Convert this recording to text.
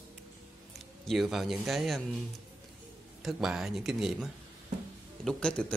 Dựa vào những cái thất bại, những kinh nghiệm á, đúc kết từ từ.